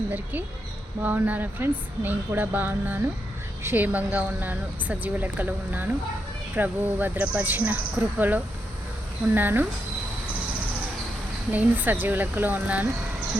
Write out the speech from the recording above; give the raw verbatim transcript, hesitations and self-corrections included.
అందరికీ బాగున్నారా ఫ్రెండ్స్? నేను కూడా బాగున్నాను, క్షేమంగా ఉన్నాను, సజీవ లెక్కలో ఉన్నాను, ప్రభువు భద్రపరిచిన కృపలో ఉన్నాను. నేను సజీవ లెక్కలో ఉన్నాను.